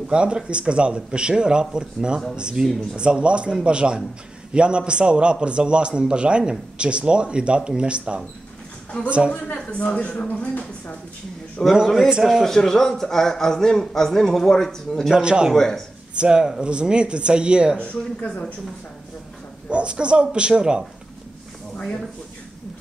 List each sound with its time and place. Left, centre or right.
0.1 s a man's voice: right
9.7 s speech: left
11.6 s a man's voice: centre
12.1 s speech: centre
12.4 s a man's voice: centre
15.1 s speech: centre
15.5 s a man's voice: centre
16.2 s a man's voice: centre
17.7 s speech: left
19.7 s a man's voice: right
21.7 s speech: centre